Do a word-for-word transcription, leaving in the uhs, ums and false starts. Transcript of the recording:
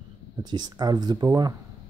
That is half the power.